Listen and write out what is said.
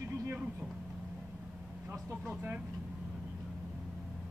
Już nie wrócą. Na 100%.